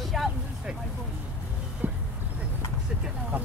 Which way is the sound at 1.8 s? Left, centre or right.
Right.